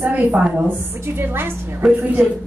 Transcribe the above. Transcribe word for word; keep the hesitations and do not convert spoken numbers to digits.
Semifinals. Which you did last year. Which we did.